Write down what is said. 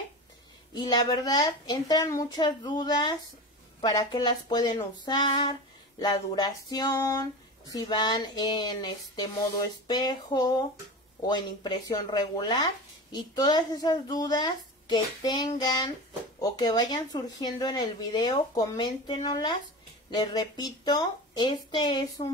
Y la verdad, entran muchas dudas, para qué las pueden usar, la duración, si van en este modo espejo o en impresión regular, y todas esas dudas que tengan o que vayan surgiendo en el video, coméntenoslas. Les repito, este es un